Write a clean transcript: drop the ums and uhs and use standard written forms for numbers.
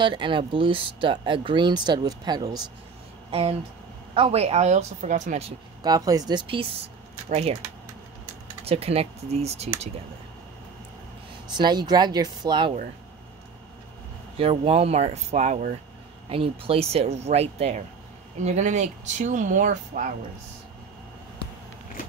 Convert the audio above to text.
And a blue stud, a green stud with petals. And oh wait, I also forgot to mention, gotta place this piece right here to connect these two together. So now you grab your flower, your Walmart flower, and you place it right there. And you're gonna make two more flowers.